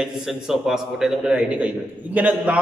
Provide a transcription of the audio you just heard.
ലൈസൻസോ പാസ്പോർട്ടോ ഏതെങ്കിലും ഒരു ID കയ്യിൽ വെക്കുക. ഇങ്ങനെ.